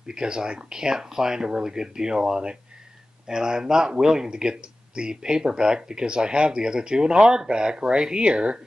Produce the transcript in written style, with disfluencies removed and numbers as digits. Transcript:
because I can't find a really good deal on it. And I'm not willing to get the paperback because I have the other two in hardback right here.